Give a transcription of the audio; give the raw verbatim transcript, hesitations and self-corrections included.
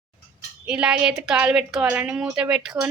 ఇలాగైతే కాలు పెట్టుకోవాలండి. మూత పెట్టుకొని.